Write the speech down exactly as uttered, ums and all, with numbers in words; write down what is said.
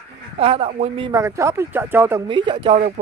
អាដាក់មួយមីមកកញ្ចប់ចាក់ចោលទាំងមីចាក់ចោលទាំង។